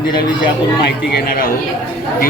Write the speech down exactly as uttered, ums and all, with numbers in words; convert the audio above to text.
मंदिराविषयी आपण माहिती घेणार आहोत.